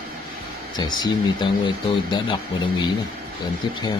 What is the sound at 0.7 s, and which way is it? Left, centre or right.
Speech, centre.